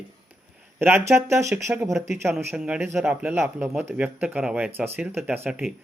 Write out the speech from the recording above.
राज्यातल्या शिक्षक भरतीच्या अनुषंगाने जर आपल्याला आपलं मत व्यक्त करावायचं असेल तर त्यासाठी.